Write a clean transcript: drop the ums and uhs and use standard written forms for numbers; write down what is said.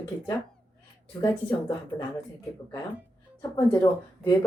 좋겠죠? 두 가지 정도 한번 나눠 생각해 볼까요? 첫 번째로 뇌.